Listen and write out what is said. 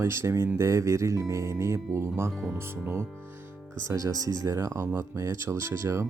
İşleminde verilmeyeni bulma konusunu kısaca sizlere anlatmaya çalışacağım.